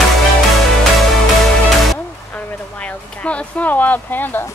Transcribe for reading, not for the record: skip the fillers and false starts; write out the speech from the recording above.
I where the wild guy. No, it's not a wild panda.